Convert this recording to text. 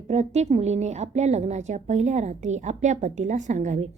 प्रत्येक मुलीने आपल्या लग्नाच्या पहिल्या रात्री आपल्या पतीला सांगावे.